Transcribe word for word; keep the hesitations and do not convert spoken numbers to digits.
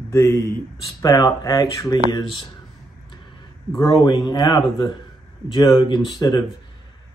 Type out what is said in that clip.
The spout actually is growing out of the jug instead of